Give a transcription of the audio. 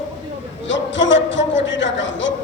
লক্ষ লক্ষ কোটি টাকা, লক্ষ।